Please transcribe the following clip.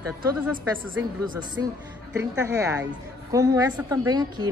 Todas as peças em blusa assim, R$ 30. Como essa também aqui,